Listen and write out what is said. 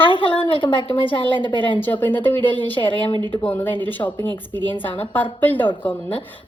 Hi, hello and welcome back to my channel. എന്റെ പേര് അഞ്ജു. അപ്പോൾ ഇന്നത്തെ വീഡിയോയിൽ ഞാൻ ഷെയർ ചെയ്യാൻ വേണ്ടിയിട്ട് പോകുന്നത് എന്റെ ഒരു ഷോപ്പിംഗ് എക്സ്പീരിയൻസ് ആണ്. purplle.com എന്ന്.